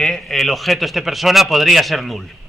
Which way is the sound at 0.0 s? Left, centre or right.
Centre.